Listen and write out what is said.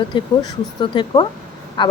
থেকো, সুস্থ থেকো।